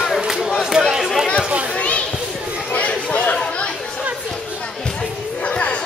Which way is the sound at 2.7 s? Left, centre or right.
Left.